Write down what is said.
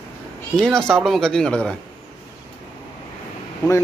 நீ நான் சாப்பிடாம கத்தின்னு கிடக்குறேன். உனக்கு.